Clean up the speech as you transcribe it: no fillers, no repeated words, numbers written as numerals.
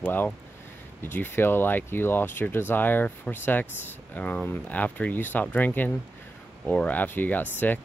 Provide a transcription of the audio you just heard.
Well. Did you feel like you lost your desire for sex after you stopped drinking or after you got sick?